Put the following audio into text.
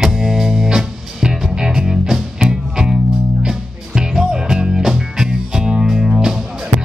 (no speech)